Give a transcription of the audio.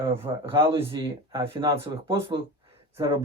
В галузі фінансових послуг.